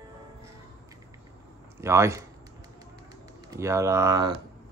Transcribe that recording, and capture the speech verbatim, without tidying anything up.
Rồi giờ là.